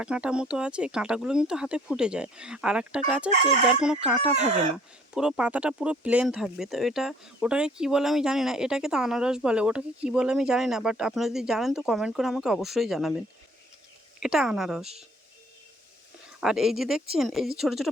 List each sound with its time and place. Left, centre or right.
0.0 s speech: centre
3.3 s chicken: right
5.1 s speech: centre
16.4 s speech: centre